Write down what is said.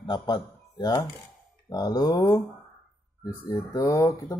Dapat ya. Lalu habis itu kita.